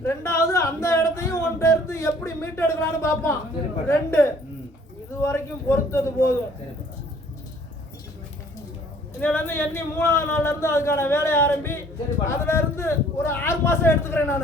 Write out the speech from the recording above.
ரெண்டாவது அந்த இடத்தையும் உன்கிட்ட இருந்து எப்படி மீட்டு எடுக்கலாம்னு பார்ப்பான். ரெண்டு இது வரைக்கும் பொறுத்தது போதும். இதுல இருந்து எண்ணி மூணாவது நாள்ல இருந்து அதுக்கான வேலையை ஆரம்பி அதுல இருந்து ஒரு 6 மாசம் எடுத்துக்கிறேன் நான்.